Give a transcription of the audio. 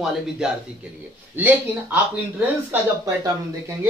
वाले विद्यार्थी के लिए। लेकिन आप एंट्रेंस का जब पैटर्न देखेंगे।